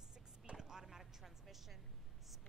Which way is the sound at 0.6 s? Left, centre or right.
Centre.